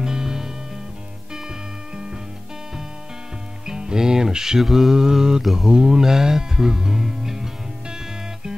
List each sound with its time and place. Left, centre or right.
0.0 s music: centre
3.6 s music: centre
4.6 s mantra: centre
5.7 s speech: centre